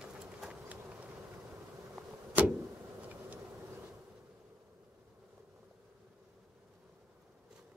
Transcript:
(no speech)